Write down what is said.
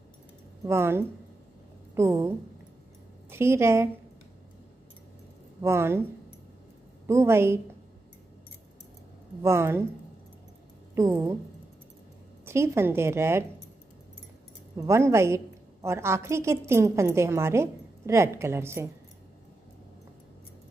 1 2 3 red, 1 2 white, 1 2 3 फंदे red, 1 white और आखिरी के 3 फंदे हमारे रेड कलर से।